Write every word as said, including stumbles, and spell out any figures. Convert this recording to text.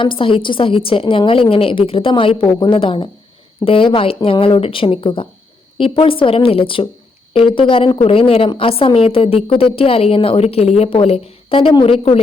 സഹിച്ചു സഹിച്ച് ഞങ്ങളിങ്ങനെ വികൃതമായി പോകുന്നതാണ്. ദയവായി ഞങ്ങളോട് ക്ഷമിക്കുക. ഇപ്പോൾ സ്വരം നിലച്ചു. എഴുത്തുകാരൻ കുറേ നേരം അസമയത്ത് ദിക്കുതെറ്റി അലയുന്ന ഒരു കിളിയെപ്പോലെ തന്റെ മുറിക്കുള്ളിൽ.